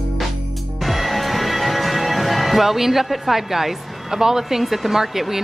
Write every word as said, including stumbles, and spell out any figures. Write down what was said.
Well, we ended up at Five Guys. Of all the things at the market, we